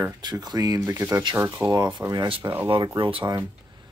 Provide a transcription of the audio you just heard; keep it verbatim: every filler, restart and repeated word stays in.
To clean, to get that charcoal off. I mean, I spent a lot of grill time.